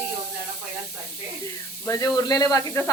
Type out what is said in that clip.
घेऊन जाणार, पहिलाच सांगते. म्हणजे उरलेले बाकीचं.